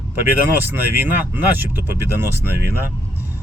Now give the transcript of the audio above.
Победоносна війна, начебто победоносна війна.